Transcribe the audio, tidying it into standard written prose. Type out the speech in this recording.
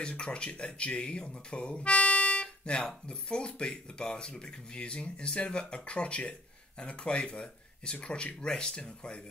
There's a crotchet, that G on the pull. Now, the fourth beat of the bar is a little bit confusing. Instead of a crotchet and a quaver, it's a crotchet rest and a quaver.